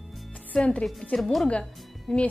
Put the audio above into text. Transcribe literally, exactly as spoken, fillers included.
В центре Петербурга.